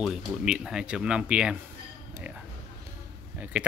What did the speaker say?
Bụi mịn 2.5 pm. Đấy. Cái.